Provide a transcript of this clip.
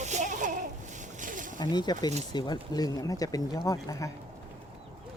อันนี้จะเป็นศิวลึงน่าจะเป็นยอดนะคะ